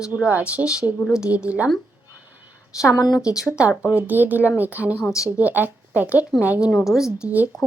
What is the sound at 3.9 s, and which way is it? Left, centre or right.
A woman's voice, right.